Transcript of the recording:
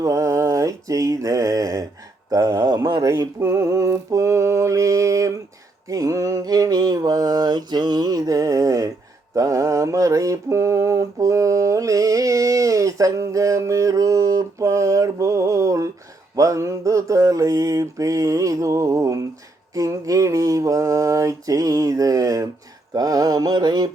வாய் செய்த தாமரை பூ போலே, கிங்கிணி வாய் செய்த தாமரை பூ போலே, சங்கமிருப்பார் போல் வந்து தலை பெய்தோம் கிங்கிணி வாய் செய்த தாமரை.